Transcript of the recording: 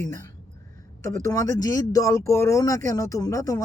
না। তবে তোমাদের যেই দল করো না কেন, তোমরা।